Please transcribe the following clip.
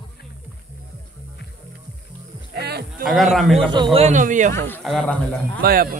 Agárramela, por favor. Bueno, viejo. Agárramela. Vaya, pues.